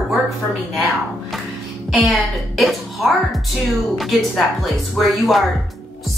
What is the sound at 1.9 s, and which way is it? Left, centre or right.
A child's voice, centre.